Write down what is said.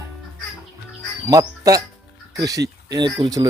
മത്ത കൃഷിയെ കുറിച്ചുള്ള.